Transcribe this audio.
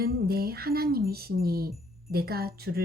내 하나님이시니 내가 주를.